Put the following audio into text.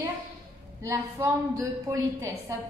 La forme de politesse. Ça